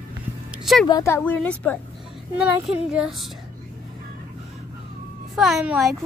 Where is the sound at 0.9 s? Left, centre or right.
Centre.